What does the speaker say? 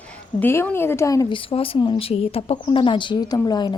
దేవుని ఎదుట ఆయన విశ్వాసం ఉంచి తప్పకుండా నా జీవితంలో ఆయన.